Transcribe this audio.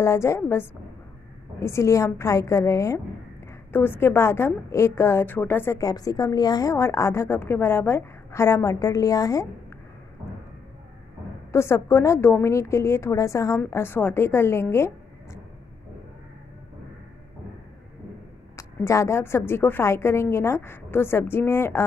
चला जाए, बस इसीलिए हम फ्राई कर रहे हैं। तो उसके बाद हम एक छोटा सा कैप्सिकम लिया है और आधा कप के बराबर हरा मटर लिया है। तो सबको ना 2 मिनट के लिए थोड़ा सा हम सौते कर लेंगे। ज़्यादा आप सब्ज़ी को फ्राई करेंगे ना तो सब्ज़ी में